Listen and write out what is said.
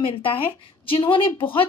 मिलता है, जिन्होंने बहुत।